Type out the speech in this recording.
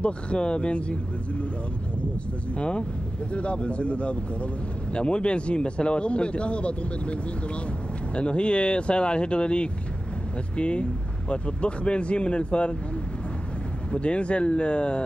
تضخ بنزين. البنزين له دعوه بالكهرباء أستاذي. ها؟ البنزين له دعوه بالكهرباء. لا مو البنزين بس لو طنبة كهرباء، طنبة بنزين تمام. لأنه هي صايرة على الهيدروليك، عرفت كيف؟ وقت بتضخ بنزين من الفرد بده ينزل.